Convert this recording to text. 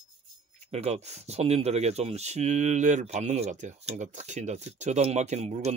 그러니까 손님들에게 좀 신뢰를 받는 것 같아요. 그러니까 특히 이제 저당 맡기는 물건.